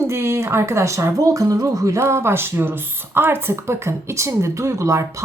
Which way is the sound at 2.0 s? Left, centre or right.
Right.